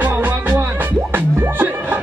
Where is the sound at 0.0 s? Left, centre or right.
Right.